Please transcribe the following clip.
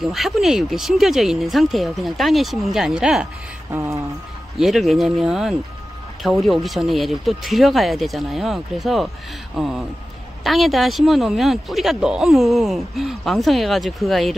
화분에 이게 심겨져 있는 상태예요. 그냥 땅에 심은 게 아니라 얘를 왜냐면 겨울이 오기 전에 얘를 또 들여가야 되잖아요. 그래서 땅에다 심어 놓으면 뿌리가 너무 왕성해가지고 그 아이를.